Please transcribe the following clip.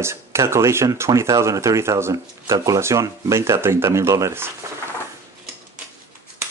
Calculation 20,000 or 30,000. Calculación 20 a 30 mil dólares.